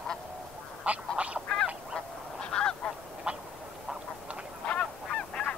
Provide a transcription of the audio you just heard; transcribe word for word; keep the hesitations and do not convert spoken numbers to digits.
(no speech)